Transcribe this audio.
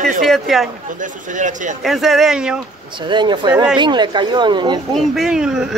17 años. ¿Dónde sucedió el accidente? En Cedeño. En Cedeño fue. Un bin le cayó en el Un bin.